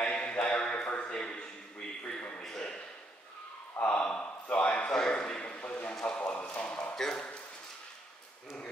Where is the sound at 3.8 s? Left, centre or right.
Left.